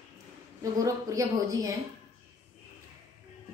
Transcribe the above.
जो गोरखपुरिया भौजी हैं।